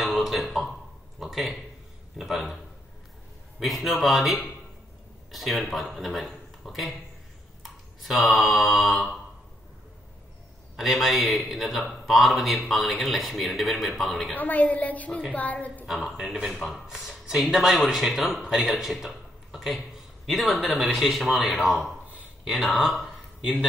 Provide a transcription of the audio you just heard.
உருவத்தில் இருப்பாங்க. ஓகே, என்ன பாருங்க, விஷ்ணு பாதி சிவன் பாதி அந்த மாதிரி. ஓகே, ஸோ அதே மாதிரி இந்த இடத்துல பார்வதி இருப்பாங்க நினைக்கிறேன், லட்சுமி ரெண்டு பேருமே இருப்பாங்க நினைக்கிறேன். ஆமா, இது லட்சுமி பார்வதி. ஆமாம், ரெண்டு பேரும் இருப்பாங்க. ஸோ இந்த மாதிரி ஒரு கஷேத்திரம் ஹரிஹர கஷேத்திரம். ஓகே, இது வந்து நம்ம விசேஷமான இடம். ஏன்னா இந்த